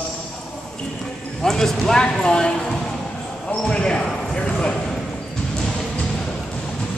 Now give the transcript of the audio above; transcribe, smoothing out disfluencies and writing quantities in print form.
On this black line, all the way down, everybody.